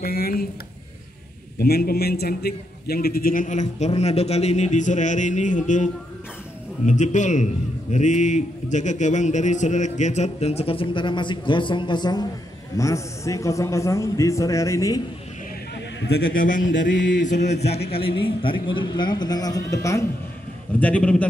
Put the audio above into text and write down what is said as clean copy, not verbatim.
Lapangan pemain-pemain cantik yang ditujukan oleh Tornado kali ini di sore hari ini untuk menjebol dari penjaga gawang dari saudara Gecot, dan skor sementara masih 0-0, masih 0-0 di sore hari ini. Penjaga gawang dari saudara Zaki kali ini tarik mundur ke belakang, tendang langsung ke depan, terjadi perebutan.